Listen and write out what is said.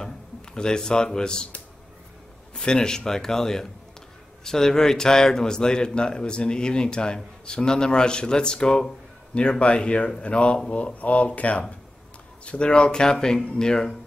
They thought was finished by Kaliya. So they're very tired and it was late at night, it was in the evening time. So Nanda Maharaj said, let's go nearby here and we'll all camp. So they're all camping near.